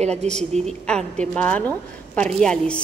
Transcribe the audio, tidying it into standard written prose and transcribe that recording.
El a disidí di antemano pa realisá.